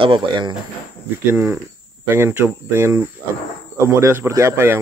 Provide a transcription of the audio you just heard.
Apa Pak yang bikin pengen model seperti apa yang